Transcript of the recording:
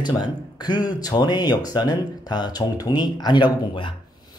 했지만 그 전의 역사는 다 정통이 아니라고 본 거야.